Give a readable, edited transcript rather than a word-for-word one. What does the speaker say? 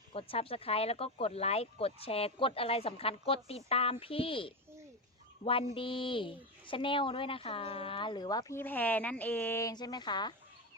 กด subscribe แล้วก็กดไลค์ กดแชร์ กดอะไรสำคัญ กดติดตามพี่ วันดี Channel ด้วยนะคะ หรือว่าพี่แพรนั่นเองใช่ไหมคะ